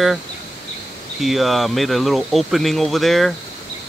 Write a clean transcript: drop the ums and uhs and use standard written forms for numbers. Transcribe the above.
He made a little opening over there.